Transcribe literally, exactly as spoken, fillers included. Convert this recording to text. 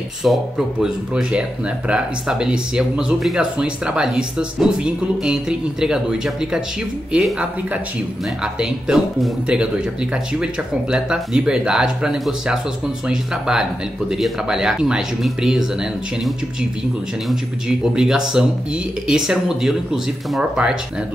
P SOL propôs um projeto, né, para estabelecer algumas obrigações trabalhistas no vínculo entre entregador de aplicativo e aplicativo, né? Até então, o entregador de aplicativo ele tinha completa liberdade para negociar suas condições de trabalho, né? Ele poderia trabalhar em mais de uma empresa, né? Não tinha nenhum tipo de vínculo, não tinha nenhum tipo de obrigação, e esse era o modelo, inclusive, que a maior parte, né,